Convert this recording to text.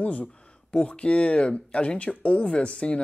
Uso, porque a gente ouve assim, né?